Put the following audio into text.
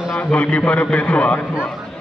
Goalkeeper Peswa.